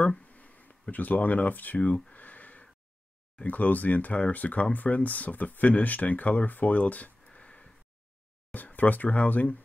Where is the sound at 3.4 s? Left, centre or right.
Left.